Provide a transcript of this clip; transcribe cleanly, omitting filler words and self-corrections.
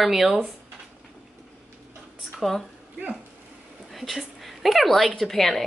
Meals. It's cool. Yeah. I think I like to panic.